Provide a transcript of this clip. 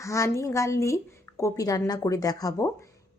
হানি garlic copy রান্না করে দেখাবো।